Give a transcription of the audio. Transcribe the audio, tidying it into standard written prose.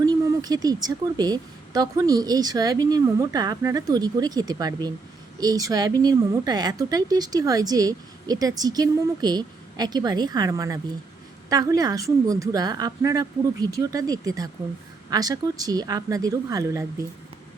যখনই মোমো খেতে ইচ্ছা করবে তখনই এই সয়াবিনের মোমোটা আপনারা তৈরি করে খেতে পারবেন। এই সয়াবিনের মোমোটা এতটাই টেস্টি হয় যে এটা চিকেন মোমোকে একেবারে হার মানাবে। তাহলে আসুন বন্ধুরা, আপনারা পুরো ভিডিওটা দেখতে থাকুন। আশা করছি আপনাদেরও ভালো লাগবে।